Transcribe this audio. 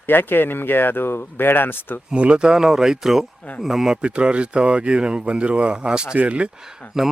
ಯಾಕೆ ನಿಮಗೆ ಅದು ಬೇಡ ಅನಿಸ್ತು? ಮೂಲತಃ ನಾವು ರೈತರು. ನಮ್ಮ ಪಿತ್ರಾರ್ಜಿತವಾಗಿ ನಮಗೆ ಬಂದಿರುವ ಆಸ್ತಿಯಲ್ಲಿ ನಮ್ಮ.